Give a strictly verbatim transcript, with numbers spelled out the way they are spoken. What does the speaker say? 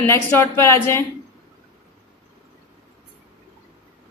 Next dot पर आ जाएं।